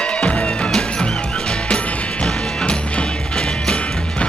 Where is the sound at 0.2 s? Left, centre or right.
Centre.